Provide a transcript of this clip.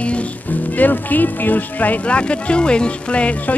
They'll keep you straight like a 2-inch plate, so